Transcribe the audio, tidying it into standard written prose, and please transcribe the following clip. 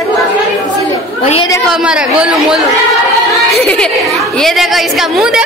और ये देखो हमारा गोलू मोलू, ये देखो इसका मुंह देखो।